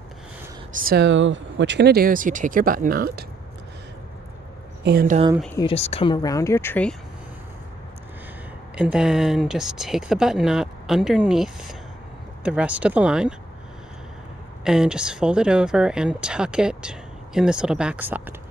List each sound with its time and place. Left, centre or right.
0.7 s speech: right
4.8 s speech: right
5.6 s speech: left; by 7.0 s centre
8.7 s speech: centre
14.6 s speech: centre